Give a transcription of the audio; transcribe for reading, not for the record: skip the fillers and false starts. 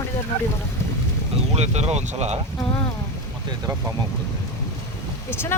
ನೋಡಿ ಇವಾಗ. ಅದು ಹೂಳೆ ಥರ ಒಂದ್ಸಲ ಮತ್ತೆ ಈ ಥರ ಫಾರ್ಮ್ ಆಗ್ಬಿಡುತ್ತೆ. ಎಷ್ಟು ಚೆನ್ನಾಗಿ.